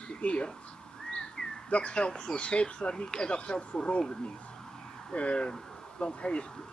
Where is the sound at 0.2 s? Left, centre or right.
Left.